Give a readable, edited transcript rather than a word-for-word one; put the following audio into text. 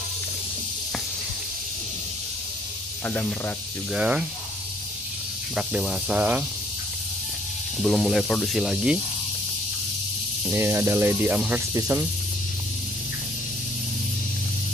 Ada merak juga, merak dewasa, belum mulai produksi lagi. Ini ada Lady Amherst Pheasant.